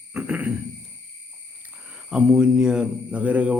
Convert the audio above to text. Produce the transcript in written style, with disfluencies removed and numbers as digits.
അമ്മോന്യർ നഗര.